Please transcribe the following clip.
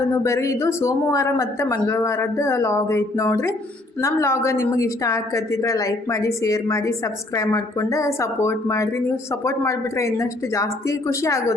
ಬರೀ ಇದು ಸೋಮವಾರ ಮತ್ತು ಮಂಗಳವಾರದ ಲಾಗ್ ಐತೆ ನೋಡ್ರಿ. ನಮ್ಮ ಲಾಗ ನಿಮಗೆ ಇಷ್ಟ ಆಕತ್ತಿದ್ರೆ ಲೈಕ್ ಮಾಡಿ, ಶೇರ್ ಮಾಡಿ, ಸಬ್ಸ್ಕ್ರೈಬ್ ಮಾಡ್ಕೊಂಡು ಸಪೋರ್ಟ್ ಮಾಡಿರಿ. ನೀವು ಸಪೋರ್ಟ್ ಮಾಡಿಬಿಟ್ರೆ ಇನ್ನಷ್ಟು ಜಾಸ್ತಿ ಖುಷಿ ಆಗುತ್ತೆ.